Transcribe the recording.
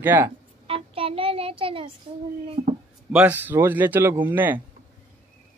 क्या? अब चलो ले चलो उसको घूमने। बस रोज ले चलो घूमने।